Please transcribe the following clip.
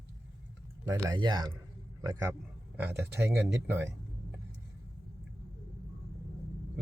หลาย ๆ อย่างนะครับ อาจจะใช้เงินนิดหน่อย